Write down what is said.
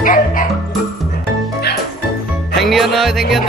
Thanh niên ơi, thanh niên.